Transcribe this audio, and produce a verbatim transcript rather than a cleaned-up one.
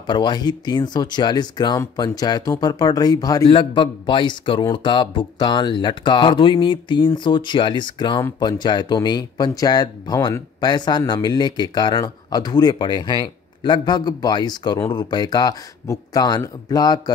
लापरवाही तीन सौ चालीस ग्राम पंचायतों पर पड़ रही भारी, लगभग बाईस करोड़ का भुगतान लटका। हरदोई में तीन सौ चालीस ग्राम पंचायतों में पंचायत भवन पैसा न मिलने के कारण अधूरे पड़े हैं। लगभग बाईस करोड़ रुपए का भुगतान ब्लॉक।